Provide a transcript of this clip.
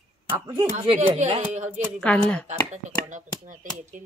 आपली जेरी आहे ना? हजेरी. काढला. कापसाच्या कोंडापासून आता येतील.